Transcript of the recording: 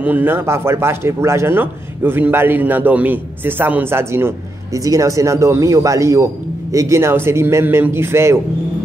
Moun nan, pafwa l pa achte pou lajan non, yo vin ba li l nan dòmi. Se sa moun sa di nou. Li di gen nan yo se nan dòmi yo ba li yo. E gen nan yo se li menm menm ki fè yo.